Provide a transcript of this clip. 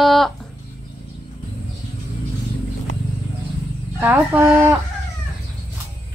Tao po.